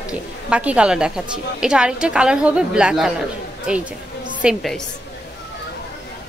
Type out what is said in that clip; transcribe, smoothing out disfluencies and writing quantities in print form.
বাকি কালার দেখাচ্ছি। এটা আরেকটা কালার হবে ব্ল্যাক কালার, এই যে সেম প্রাইস।